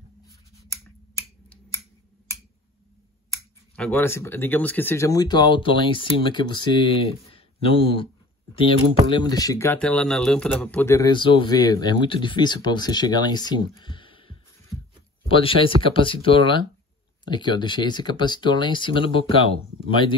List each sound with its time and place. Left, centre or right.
3.7 s speech: centre
9.1 s speech: centre